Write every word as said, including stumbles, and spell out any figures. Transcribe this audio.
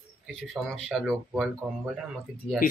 কিছু সমস্যা, লোকবল কম বলে আমাকে দিয়ে।